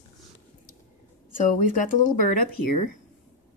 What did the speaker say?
So we've got the little bird up here.